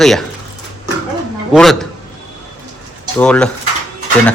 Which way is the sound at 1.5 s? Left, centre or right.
Centre.